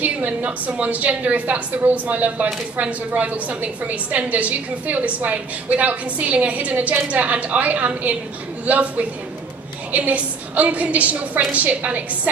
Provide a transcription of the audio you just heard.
Human, not someone's gender. If that's the rules, my love life with friends would rival something from EastEnders. You can feel this way without concealing a hidden agenda, and I am in love with him. In this unconditional friendship and acceptance.